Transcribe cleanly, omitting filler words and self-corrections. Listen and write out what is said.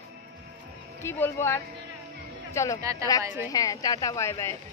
কি বলবো আর, চলো রাখছি। হ্যাঁ, tata, bye bye.